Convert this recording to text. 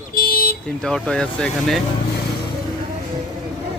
তিনটা অটো আছে এখানে।